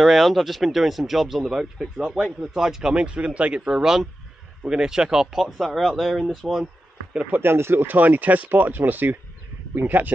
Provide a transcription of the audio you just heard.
Around, I've just been doing some jobs on the boat to fix it up, waiting for the tide to come in because we're going to take it for a run. We're going to check our pots that are out there in this one. I'm going to put down this little tiny test pot. I just want to see if we can catch